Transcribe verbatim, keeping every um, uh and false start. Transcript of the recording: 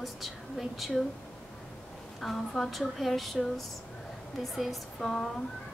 V two uh, for two pair shoes. This is for.